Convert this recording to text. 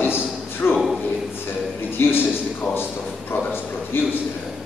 Is true, it reduces the cost of products produced.